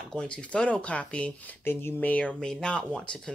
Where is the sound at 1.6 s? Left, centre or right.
Left.